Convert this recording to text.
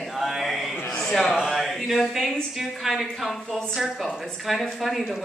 Nice. So, you know, things do kind of come full circle. It's kind of funny the way.